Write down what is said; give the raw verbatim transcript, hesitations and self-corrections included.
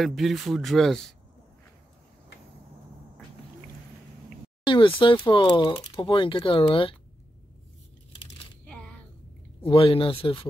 Beautiful dress. You were safe for Popo and Kaka, right? Yeah. Why you not safe for?